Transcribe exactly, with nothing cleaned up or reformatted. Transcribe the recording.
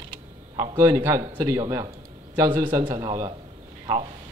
好，各位你看这里有没有？这样是不是生成好了？好。